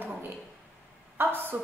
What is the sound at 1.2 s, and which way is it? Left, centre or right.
Speech, right.